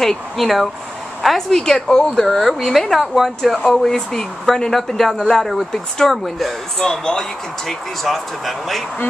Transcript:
Take, you know, as we get older, we may not want to always be running up and down the ladder with big storm windows. Well, and while you can take these off to ventilate,